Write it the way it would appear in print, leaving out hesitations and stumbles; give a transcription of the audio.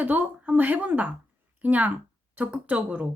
도 한번 해본다. 그냥 적극적으로.